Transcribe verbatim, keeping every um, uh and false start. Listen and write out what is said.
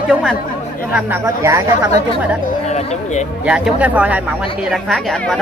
Chúng anh, cái thăm nào có, dạ cái thăm đó chúng rồi đó. Là chúng gì? Dạ chúng cái phôi hai mộng anh kia đang phát rồi anh qua đó.